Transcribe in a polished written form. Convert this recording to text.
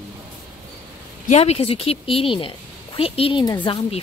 Yeah, because you keep eating it. Quit eating the zombie.